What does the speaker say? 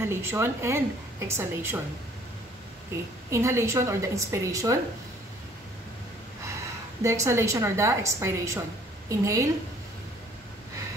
Inhalation and exhalation. Okay. Inhalation or the inspiration, the exhalation or the expiration. Inhale.